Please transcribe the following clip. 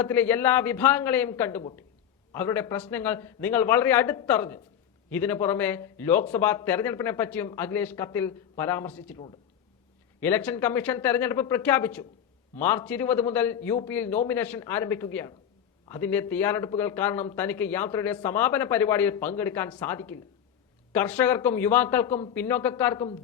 എല്ലാ വിഭാഗങ്ങളെയും കണ്ടുമുട്ടി. അവരുടെ പ്രശ്നങ്ങൾ നിങ്ങൾ വളരെ അടുത്തറിഞ്ഞു. ഇതിനു പുറമെ ലോക്സഭാ തെരഞ്ഞെടുപ്പിനെ പറ്റിയും അഖിലേഷ് കത്തിൽ പരാമർശിച്ചിട്ടുണ്ട്. ഇലക്ഷൻ കമ്മീഷൻ തെരഞ്ഞെടുപ്പ് പ്രഖ്യാപിച്ചു. മാർച്ച് 20 മുതൽ UP-യിൽ നോമിനേഷൻ ആരംഭിക്കുകയാണ്. അതിന്റെ തയ്യാറെടുപ്പുകൾ കാരണം തനിക്ക് യാത്രയുടെ സമാപന പരിപാടിയിൽ പങ്കെടുക്കാൻ സാധിക്കില്ല. കർഷകർക്കും യുവാക്കൾക്കും പിന്നോക്കക്കാർക്കും